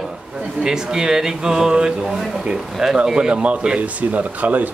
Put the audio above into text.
Tasty, very good. Okay, so I open the mouth to let you see now the color is.